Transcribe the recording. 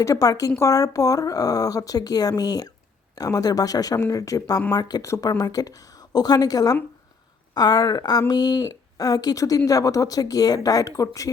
এটা পার্কিং করার পর হচ্ছে গিয়ে আমি আমাদের বাসার সামনের যে পাম market, super market, ওখানে গেলাম। আর আমি কিছুদিন যাবৎ হচ্ছে গিয়ে ডায়েট করছি।